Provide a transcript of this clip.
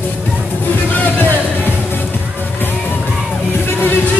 Du-te, frate! Du-te cu.